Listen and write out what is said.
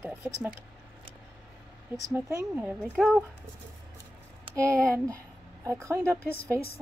Gotta fix my thing. There we go. And I cleaned up his face.